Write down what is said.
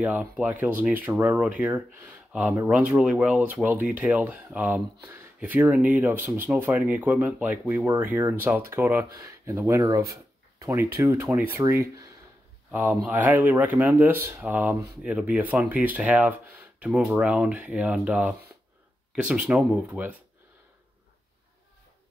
Black Hills and Eastern Railroad here. It runs really well. It's well detailed. If you're in need of some snow fighting equipment like we were here in South Dakota in the winter of 22-23, I highly recommend this. It'll be a fun piece to have to move around and get some snow moved with.